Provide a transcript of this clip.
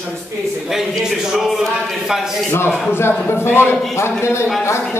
Le spese. Lei dice solo delle falsità. No, scusate, per favore, anche lei.